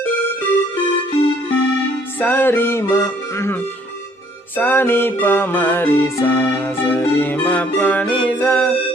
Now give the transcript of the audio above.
సరి మ స ని ప మరి స సరి మ ప ని స.